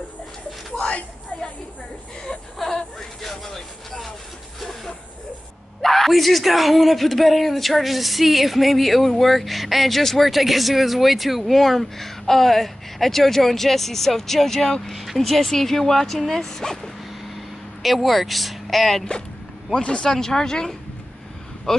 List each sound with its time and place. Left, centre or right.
2.6 s a sound: centre
5.8 s speech: centre
17.8 s speech: centre
19.7 s speech: left
20.1 s speech: centre